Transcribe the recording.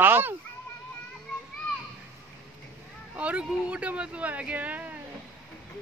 आओ। और गुड में तो आ गया।